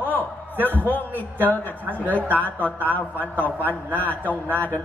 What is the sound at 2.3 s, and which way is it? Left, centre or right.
Speech, right.